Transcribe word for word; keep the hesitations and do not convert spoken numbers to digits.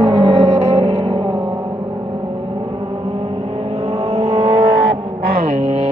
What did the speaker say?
(no speech)